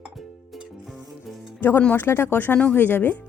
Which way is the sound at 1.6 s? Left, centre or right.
Left.